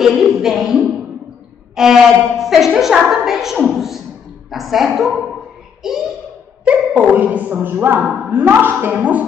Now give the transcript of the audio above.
Ele vem festejar também juntos, tá certo? E depois de São João, nós temos